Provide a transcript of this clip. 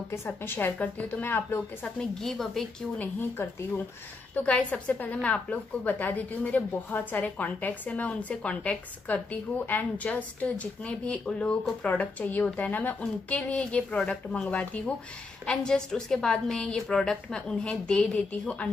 के साथ में शेयर करती हूँ, तो मैं आप लोगों के साथ में गिव अवे क्यों नहीं करती हूँ। तो गाइस सबसे पहले मैं आप लोग को बता देती हूँ, मेरे बहुत सारे कॉन्टैक्ट्स हैं, मैं उनसे कॉन्टैक्ट्स करती हूँ एंड जस्ट जितने भी उन लोगों को प्रोडक्ट चाहिए होता है ना, मैं उनके लिए ये प्रोडक्ट मंगवाती हूँ एंड जस्ट उसके बाद में ये प्रोडक्ट मैं उन्हें दे देती हूँ।